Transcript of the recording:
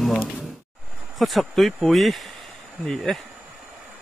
Khawchhak tuipui ni e.